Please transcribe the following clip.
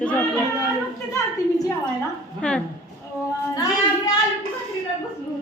झोपल्या. ते जाते मी जेवायला. हा. नाही, आम्ही आलो की भाकरीला बसलो.